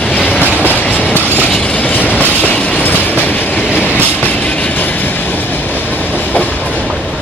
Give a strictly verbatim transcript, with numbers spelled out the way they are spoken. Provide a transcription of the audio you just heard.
(no speech)